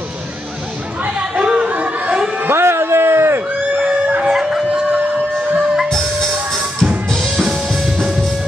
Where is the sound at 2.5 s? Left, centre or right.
Right.